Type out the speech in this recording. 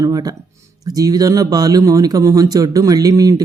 అనమాట. జీవితంలో బాలు మౌనిక మొహం చూడ్డు, మళ్ళీ మీ ఇంటికి.